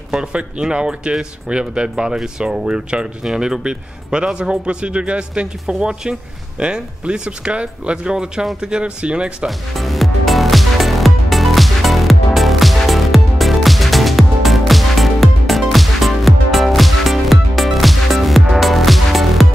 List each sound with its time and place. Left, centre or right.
0.1 s speech: centre
9.5 s music: centre